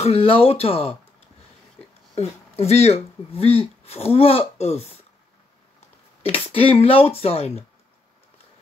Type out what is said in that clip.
Lauter. Wie früher ist. Extrem laut sein.